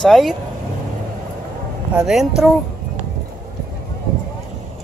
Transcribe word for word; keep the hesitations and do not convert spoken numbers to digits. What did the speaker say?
A ir adentro.